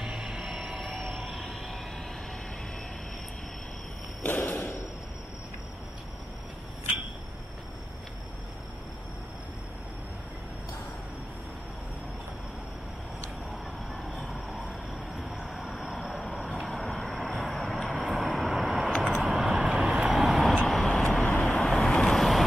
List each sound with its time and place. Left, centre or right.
0.0 s music: centre
0.7 s a sound: right
0.9 s a sound: centre
4.3 s thump: left
13.5 s vehicle: centre
14.3 s train: centre
15.5 s vehicle: centre
19.6 s vehicle: centre
20.5 s vehicle: centre